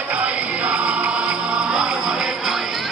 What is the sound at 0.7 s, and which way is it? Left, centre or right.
Music, right.